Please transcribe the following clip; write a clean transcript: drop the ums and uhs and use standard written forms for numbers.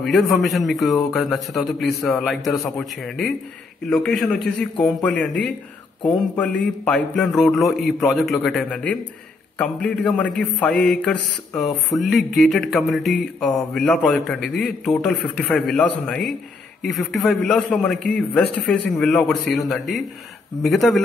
Video information మీకు నచ్చితే please like ద్వారా సపోర్ట్ చేయండి. ఈ లొకేషన్ వచ్చేసి కొంపల్లి అండి. కొంపల్లి పైప్ లైన్ రోడ్లో ఈ ప్రాజెక్ట్ లొకేట్ అయిందండి. కంప్లీట్గా మనకి 5 acres fully gated community villa project అండి ఇది. టోటల్ 55 విల్లాస్ ఉన్నాయి. ఈ 55 విల్లాస్లో మనకి west facing villa ఒకటి సేల్ ఉందండి. మిగతా విల్లా